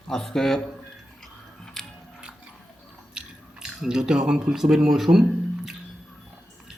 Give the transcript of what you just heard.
আজকে যেহেতু এখন ফুলকপির মৌসুম।